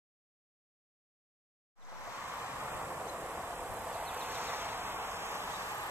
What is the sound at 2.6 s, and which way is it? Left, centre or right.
Vehicle, right.